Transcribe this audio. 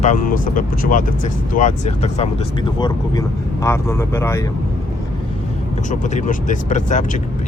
Впевнено себе почувати в цих ситуаціях, так само десь під горку він гарно набирає. Якщо потрібно ж десь прицепчик.